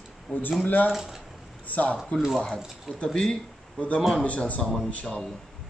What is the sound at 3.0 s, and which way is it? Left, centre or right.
Speech, centre.